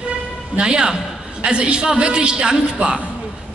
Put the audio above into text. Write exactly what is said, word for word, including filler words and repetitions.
Naja, also ich war wirklich dankbar.